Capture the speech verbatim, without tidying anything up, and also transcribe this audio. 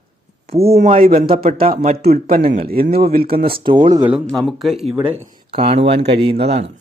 പൂവുമായി ബന്ധപ്പെട്ട മറ്റുൽപ്പന്നങ്ങൾ എന്നിവ വിൽക്കുന്ന സ്റ്റോളുകളും നമുക്ക് ഇവിടെ കാണുവാൻ കഴിയുന്നതാണ്.